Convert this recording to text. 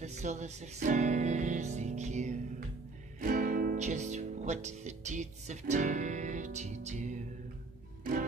The solace of Susie Q. Just what do the deeds of duty do?